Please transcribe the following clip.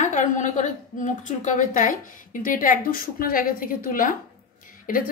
কারণ মনে করে মুখ চুলকাবে তাই, কিন্তু এটা একদম শুকনো জায়গা থেকে তোলা। এটা।